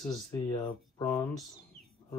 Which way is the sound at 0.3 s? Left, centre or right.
Centre.